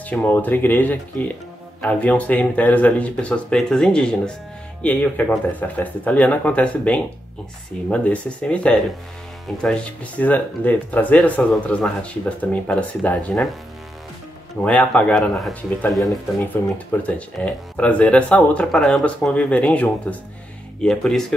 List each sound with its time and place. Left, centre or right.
0.1 s speech: centre
14.6 s speech: centre